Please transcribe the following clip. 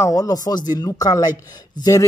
All of us dey look am like very.